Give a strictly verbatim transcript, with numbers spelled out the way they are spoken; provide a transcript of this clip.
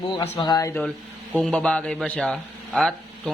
Bukas mga idol kung babagay ba siya at kung